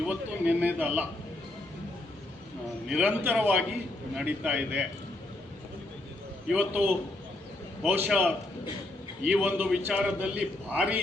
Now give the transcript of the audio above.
ಇವತ್ತು ನಿನ್ನೆದಲ್ಲ, ನಿರಂತರವಾಗಿ ನಡೀತಾ ಇದೆ. ಇವತ್ತು ಬಹುಶಃ ಈ ಒಂದು ವಿಚಾರದಲ್ಲಿ ಭಾರಿ.